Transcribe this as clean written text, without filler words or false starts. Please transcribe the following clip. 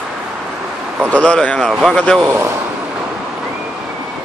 Contadora Renan, cadê o...